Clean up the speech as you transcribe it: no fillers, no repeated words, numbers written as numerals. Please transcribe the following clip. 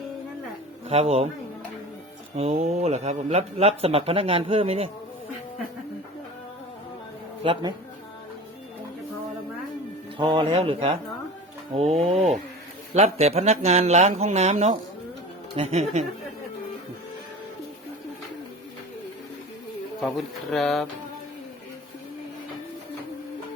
นั่นแหละ ครับผม โอ้เหรอครับผมรับสมัครพนักงานเพิ่มไหมเนี่ย รับไหม คงจะพอแล้วมั้ง พอแล้วหรือคะ เนาะ โอ้ รับแต่พนักงานล้างห้องน้ำเนาะ ขอบคุณครับ